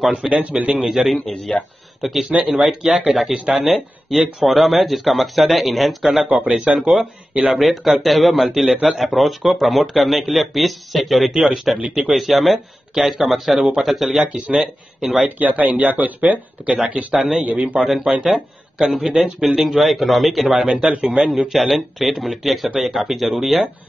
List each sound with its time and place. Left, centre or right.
0.1 s speech: right
0.8 s speech: centre
2.5 s speech: centre
3.4 s a man's voice: centre
3.7 s speech: centre
6.6 s a man's voice: right
7.4 s speech: centre
11.3 s speech: centre
11.8 s a man's voice: right
12.1 s speech: centre
15.2 s speech: right
17.1 s speech: centre
20.5 s a man's voice: centre
21.2 s speech: centre